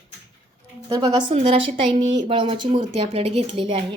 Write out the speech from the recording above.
तर बघा, सुंदर अशी ताईंनी बाळूमामाची मूर्ती आपल्याकडे घेतलेली आहे.